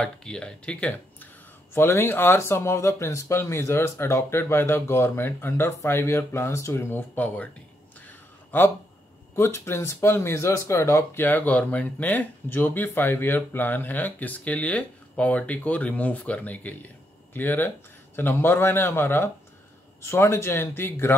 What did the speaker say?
किया है, ठीक है। Following are some of the principal measures adopted by the government under 5 year plans to remove poverty. अब कुछ प्रिंसिपल मेजर्स को अडॉप्ट किया है गवर्नमेंट ने, जो भी 5 ईयर प्लान है, किसके लिए? पॉवर्टी को रिमूव करने के लिए। क्लियर है? तो नंबर 1 है हमारा स्वर्ण जयंती।